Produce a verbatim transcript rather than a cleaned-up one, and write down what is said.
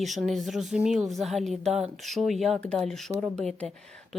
Що не зрозуміло взагалі, да, що, як далі, що робити.